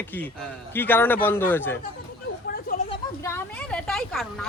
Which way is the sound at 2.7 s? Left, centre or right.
Left.